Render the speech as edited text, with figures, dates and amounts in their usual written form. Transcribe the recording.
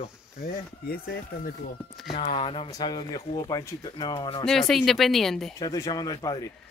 ¿Eh? ¿Y ese dónde jugó? No, no me sabe dónde jugó Panchito. No, no. Debe ser Independiente. Ya estoy llamando al padre.